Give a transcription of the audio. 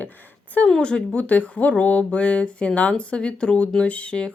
Це можуть бути хвороби, фінансові труднощі.